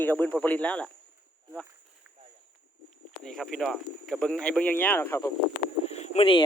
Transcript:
ก็บืนผลผลิตแล้วล่ะเห็นปะ นี่ครับพี่น้องก็เบิ่งไอ้เบิ่งยาวๆนะครับผม มื้อนี้